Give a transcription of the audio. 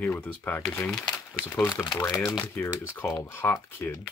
Here with this packaging, I suppose the brand here is called Hotkid.